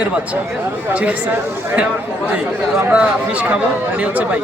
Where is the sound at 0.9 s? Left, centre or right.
Right.